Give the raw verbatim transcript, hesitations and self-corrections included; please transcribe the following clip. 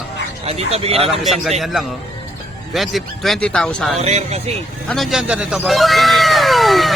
Ah, dito bigyan natin Parang isang ganyan lang, oh. twenty twenty thousand. Oh, rare kasi. Ano gender nito, boss? Female.